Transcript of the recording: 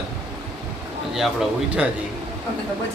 હજી આપણે ઉઠ્યા છીએ. અમે તો.